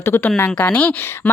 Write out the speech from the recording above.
బతుకుతున్నాం. కానీ.